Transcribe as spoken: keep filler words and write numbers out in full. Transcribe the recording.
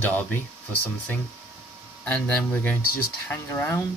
Derby for something, and then we're going to just hang around.